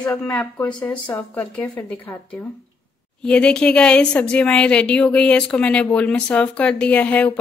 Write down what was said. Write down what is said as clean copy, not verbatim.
अब मैं आपको इसे सर्व करके फिर दिखाती हूँ। ये देखिएगा, ये सब्जी हमारी रेडी हो गई है। इसको मैंने बोल में सर्व कर दिया है। ऊपर।